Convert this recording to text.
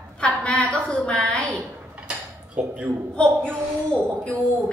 ถัดมาก็คือไม้ 6U 6U 6U.